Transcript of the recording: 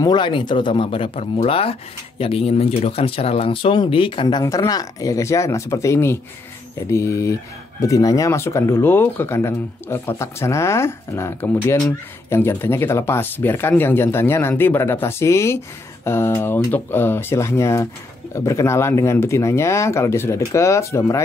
Pemula ini, terutama pada pemula yang ingin menjodohkan secara langsung di kandang ternak ya guys ya. Nah, seperti ini. Jadi betinanya masukkan dulu ke kandang kotak sana. Nah, kemudian yang jantannya kita lepas. Biarkan yang jantannya nanti beradaptasi untuk istilahnya berkenalan dengan betinanya. Kalau dia sudah dekat, sudah merayu.